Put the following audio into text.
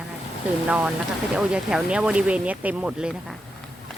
ตื่นนอนนะคะก็จะโอ้ยแถวเนี้ยบริเวณเนี้ยเต็มหมดเลยนะคะ